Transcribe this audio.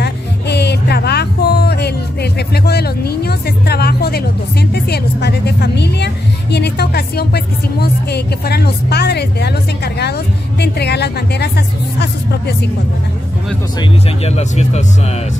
El trabajo, el reflejo de los niños es trabajo de los docentes y de los padres de familia, y en esta ocasión pues quisimos que fueran los padres, ¿verdad?, los encargados de entregar las banderas a sus propios hijos, ¿verdad? Con esto se inician ya las fiestas.